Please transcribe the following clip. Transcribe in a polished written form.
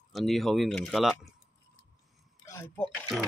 Ani ho in kan kal a.